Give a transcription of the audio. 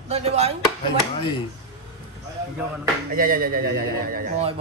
ដូចនេះបង ហើយ យកអាយ៉ាយ៉ាយ៉ាយ៉ាយ៉ាយ៉ាយ៉ា។ បង។